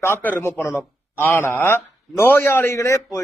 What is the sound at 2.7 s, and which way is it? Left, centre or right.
Speech, left.